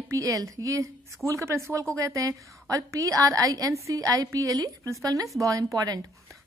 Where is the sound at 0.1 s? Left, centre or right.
Right.